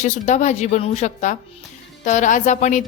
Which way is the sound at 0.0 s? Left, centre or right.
Left.